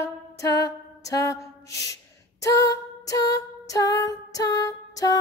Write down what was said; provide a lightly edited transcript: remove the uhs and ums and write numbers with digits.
T, T, sh, T, T, T, T, T.